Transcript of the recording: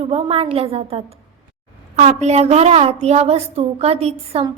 मानल्या जातात. आपल्या घरात या वस्तू कधीच संपत.